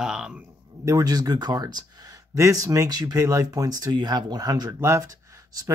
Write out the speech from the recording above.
They were just good cards. This makes you pay life points till you have 100 left.